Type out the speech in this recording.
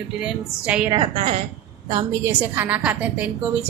Nutrients चाहिए रहता है। तो हम भी जैसे खाना खाते हैं तो इनको भी।